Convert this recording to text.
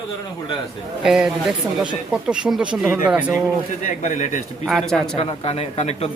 ধরনের হোল্ডার আছে। দেখছেন দর্শক, কত সুন্দর সুন্দর হোল্ডার আছে। ও। হচ্ছে যে একবারে লেটেস্ট। আচ্ছা। কানেক্টর।